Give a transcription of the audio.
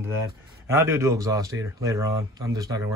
That. And I'll do a dual exhaust later on. I'm just not gonna worry.